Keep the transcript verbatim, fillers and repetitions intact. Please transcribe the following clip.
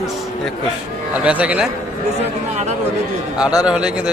একুশ। আর বেচা কিনা? আঠারো হলে কিন্তু।